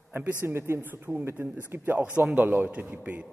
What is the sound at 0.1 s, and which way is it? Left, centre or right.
Speech, right.